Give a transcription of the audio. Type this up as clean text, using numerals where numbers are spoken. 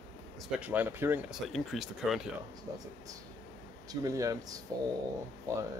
The spectral line appearing as I increase the current here. So that's it. 2 milliamps, 4, 5,